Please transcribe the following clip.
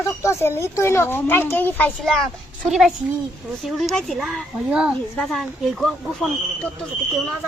তো আছে তুই ন কালকে কি পাইছিলাম, ছুরি পাইছি। রুচি উড়ি পাইছিলা? ওইয়। বাজান, এই গোপন তথ্য যাতে কেউ না।